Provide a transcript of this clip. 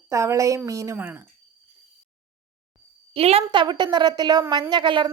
തവളയും മീനുമാണ്. ഇളം തവിട്ട് നിറത്തിലോ മഞ്ഞ കലർന്ന.